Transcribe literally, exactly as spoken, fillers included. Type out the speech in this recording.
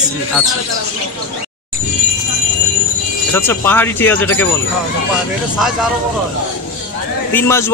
আচ্ছা, এটা হচ্ছে পাহাড়ি টিয়া যেটাকে বলে। এটা সাইজ আরো বড় হয়। তিন মাস।